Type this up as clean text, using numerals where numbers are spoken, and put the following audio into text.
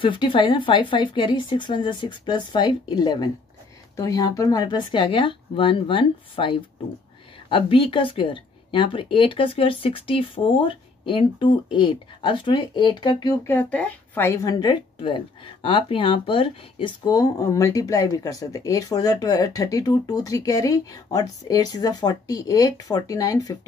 55 5 5 carry, 6 1 6 plus 5 11। तो यहाँ पर हमारे पास क्या आ गया 1152। अब बी का स्क्वायर, यहाँ पर 8 का स्क्वायर 64 इंटू 8। अब स्टूडेंट 8 का क्यूब क्या आता है 512। आप यहाँ पर इसको मल्टीप्लाई भी कर सकते हैं। 8 4 32, 2 3 कैरी और 8 6 48, 49 50।